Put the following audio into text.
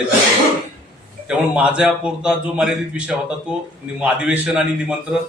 त्यामुळे माझ्या पुरता जो मर्यादित विषय होता तो अधिवेशन आणि निमंत्रण.